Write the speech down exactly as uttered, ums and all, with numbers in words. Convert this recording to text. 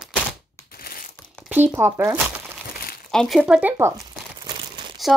Pea Popper, and Triple Dimple. So.